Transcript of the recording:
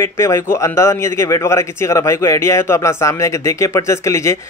Wait पे भाई को अंदाजा नहीं है कि वेट वगैरह किसी अगर भाई को आइडिया है तो अपना सामने आके देख के परचेस कर लीजिए।